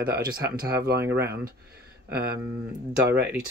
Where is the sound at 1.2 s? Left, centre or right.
Right.